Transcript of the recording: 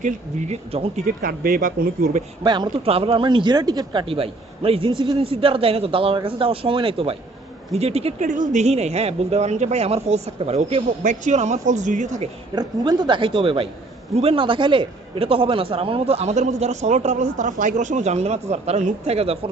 যখন টিকিট কাটবে বা কোনো কি করবে ভাই, আমরা তো ট্রাভেলার, আমরা নিজেরা টিকিট কাটি ভাই, আমরা এজেন্সি ফেজেন্সির দ্বারা যাই না তো, দালালের কাছে যাওয়ার সময় নাই তো ভাই। নিজে টিকিট কেটে তো দেখি নাই। হ্যাঁ, বলতে পারেন যে ভাই আমার ফলস থাকতে পারে, ওকে ব্যাক শিওর, আমার ফলস যদিও থাকে, এটা প্রুভেন তো দেখাইতে হবে ভাই। প্রুভেন না দেখাইলে এটা তো হবে না স্যার। আমাদের মতো যারা সলো ট্রাভেল আছে তারা ফ্লাই করার সময় জানবে না তো স্যার, তারা নুব থেকে যায়। ফর।